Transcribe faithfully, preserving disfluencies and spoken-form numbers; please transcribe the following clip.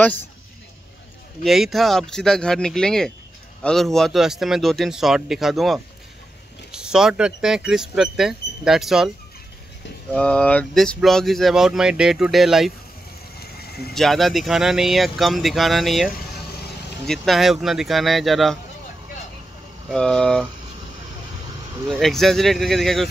बस यही था। अब सीधा घर निकलेंगे। अगर हुआ तो रास्ते में दो तीन शॉर्ट दिखा दूंगा। शॉर्ट रखते हैं, क्रिस्प रखते हैं, that's all. This blog is about my day to day life. ज़्यादा दिखाना नहीं है, कम दिखाना नहीं है, जितना है उतना दिखाना है। ज़रा एग्जैजरेट करके दिखा कोई।